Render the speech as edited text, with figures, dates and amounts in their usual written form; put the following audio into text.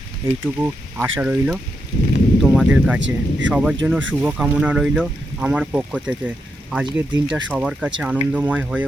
এইটুকু আশা রইল তোমাদের কাছে। সবার জন্য শুভকামনা রইল আমার পক্ষ থেকে। আজকের দিনটা সবার কাছে আনন্দময় হয়ে।